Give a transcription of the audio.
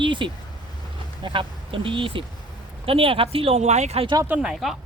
20นะครับต้นที่ 20 ก็เนี่ยครับที่ลงไว้ใครชอบต้นไหนก็